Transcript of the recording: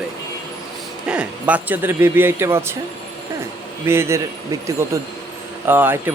হ্যাঁ, বাচ্চাদের baby item আছে, হ্যাঁ, মেয়েদের ব্যক্তিগত আইটেম।